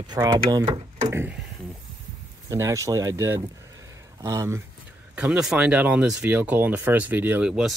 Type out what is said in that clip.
Problem, and actually I did come to find out on this vehicle in the first video, it was